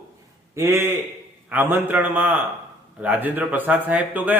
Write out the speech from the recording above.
એ આમંત્રણમાં રાજેન્દ્ર પ્રસાદ સાહેબ તો ગયા.